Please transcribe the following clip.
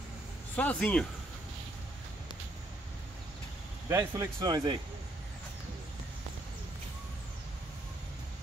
Sozinho. 10 flexões aí.